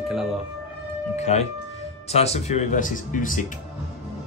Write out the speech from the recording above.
Canelo. Okay. Tyson Fury versus Usyk.